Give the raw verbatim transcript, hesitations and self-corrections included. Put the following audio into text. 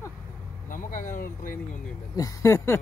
നമുക്കങ്ങനെ ട്രെയിനിങ് ഒന്നും ഇല്ലല്ലോ.